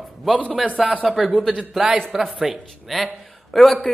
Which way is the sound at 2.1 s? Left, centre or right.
Centre.